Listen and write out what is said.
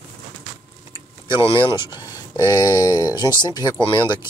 Pelo menos, a gente sempre recomenda que